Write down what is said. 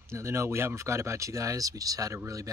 No, we haven't forgot about you guys. We just had a really bad